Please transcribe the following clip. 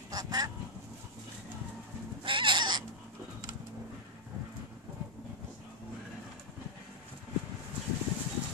(no speech)